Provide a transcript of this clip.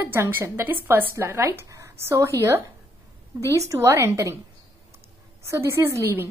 Junction, that is first law, right? So here these two are entering, so this is leaving.